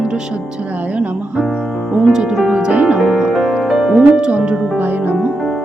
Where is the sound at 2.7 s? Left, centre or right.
Right.